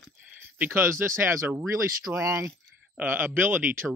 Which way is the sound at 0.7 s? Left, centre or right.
Right.